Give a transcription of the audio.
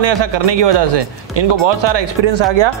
ऐसा करने की वजह से इनको बहुत सारा एक्सपीरियंस आ गया।